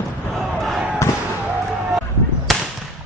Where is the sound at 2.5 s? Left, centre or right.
Centre.